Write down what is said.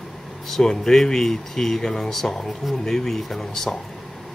ส่วนด้วย vt กำลังสองคูณด้วย v กำลังสอง